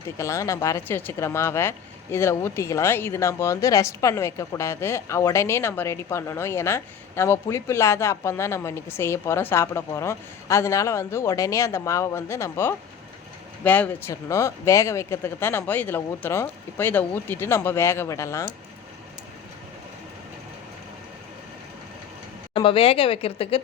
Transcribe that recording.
ஊற்றிக்கலாம். நம்ம அரைச்சி வச்சுக்கிற மாவை இதில் ஊற்றிக்கலாம். இது நம்ம வந்து ரெஸ்ட் பண்ண வைக்கக்கூடாது, உடனே நம்ம ரெடி பண்ணணும். ஏன்னா நம்ம புளிப்பு இல்லாத அப்பம் தான் நம்ம இன்றைக்கி செய்ய போகிறோம், சாப்பிட போகிறோம். அதனால வந்து உடனே அந்த மாவை வந்து நம்ம வேக வச்சிடணும். வேக வைக்கிறதுக்கு தான் நம்ம இதில் ஊற்றுறோம். இப்போ இதை ஊற்றிட்டு நம்ம வேக விடலாம். நம்ம வேக வைக்கிறதுக்கு.